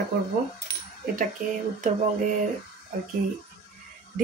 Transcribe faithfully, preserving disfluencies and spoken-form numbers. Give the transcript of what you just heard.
করব। এটাকে উত্তরবঙ্গে আর কি।